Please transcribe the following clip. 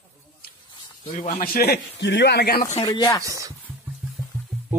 Tui wana se, kiri wana gana thang ya.